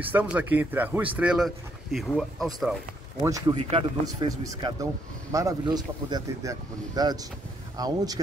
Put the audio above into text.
Estamos aqui entre a Rua Estrela e Rua Austral, onde que o Ricardo Nunes fez um escadão maravilhoso para poder atender a comunidade, aonde que